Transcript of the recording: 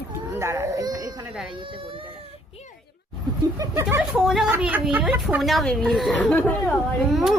দাঁড়া, এখানে দাঁড়া, ইয়েতে করি, দাঁড়া। এটা আমার সোনা বেবি, ওই সোনা বেবি।